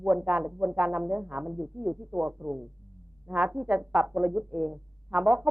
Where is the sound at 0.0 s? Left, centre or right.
Right.